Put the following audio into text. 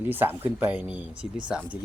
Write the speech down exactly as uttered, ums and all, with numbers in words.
รีส์สามขึ้นไปนี่ซีรีส์สามซี